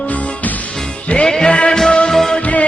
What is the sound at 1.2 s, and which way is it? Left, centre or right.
Music, left.